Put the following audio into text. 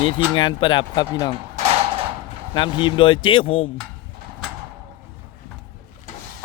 นี่ทีมงานประดับครับพี่น้อง นำทีมโดยเจ๊โฮม